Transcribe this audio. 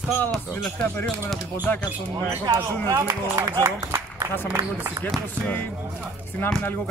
Αλλά στην τελευταία περίοδο με τα τριποντάκια των Coca Juniors λίγο, δεν ξέρω, χάσαμε λίγο τη συγκέντρωση. Στην άμυνα λίγο.